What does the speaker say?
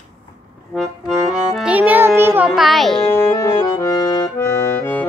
Email people bye.